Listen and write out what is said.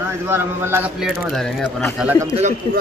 इस बार हमें लगा प्लेट में धरेंगे अपना साला, कम से कम पूरा।